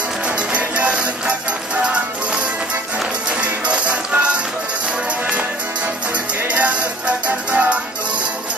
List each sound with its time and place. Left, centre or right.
0.4 s music: right
6.4 s music: right